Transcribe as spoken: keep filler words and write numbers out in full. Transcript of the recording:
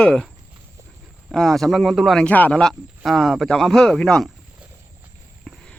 อ่าสำนักงานตำรวจแห่งชาตินั่นละอ่าประจำอำเภอพี่น้อง